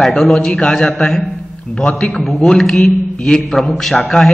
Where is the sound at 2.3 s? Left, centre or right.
Centre.